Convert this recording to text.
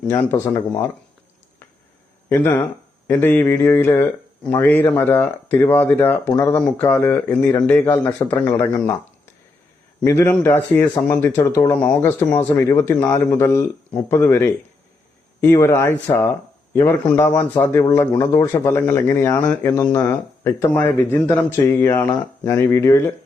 ഞാൻ പ്രസന്നകുമാർ. ഇന്ന് എൻ്റെ ഈ വീഡിയോയിൽ മകയിരമര, തിരുവാതിര, പുണർതമുക്കാല് എന്നീ 2.25 നക്ഷത്രങ്ങളടങ്ങുന്ന മിഥുനം രാശിയെ സംബന്ധിച്ചിടത്തോളം ഓഗസ്റ്റ് മാസം 24 മുതൽ 30 വരെ ഈ ഒരാഴ്ച ഇവർക്കുണ്ടാവാൻ സാധ്യതയുള്ള ഗുണദോഷ ഫലങ്ങൾ എങ്ങനെയാണ് എന്നൊന്ന് വ്യക്തമായ വിചിന്തനം ചെയ്യുകയാണ് ഞാൻ ഈ വീഡിയോയിൽ.